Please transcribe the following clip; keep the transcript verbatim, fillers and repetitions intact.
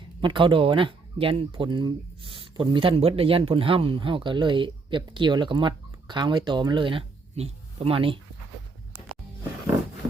มัดเขาดอนะยันผล ผลมีท่านเบิดและยันผลห้ำเฮาก็เลยเปรียบเกี่ยวแล้วก็มัดค้างไว้ต่อมันเลยนะนี่ประมาณนี้